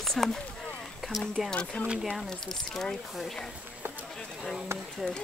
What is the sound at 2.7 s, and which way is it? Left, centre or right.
Speech, centre.